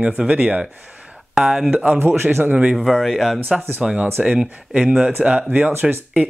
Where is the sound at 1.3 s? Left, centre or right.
Centre.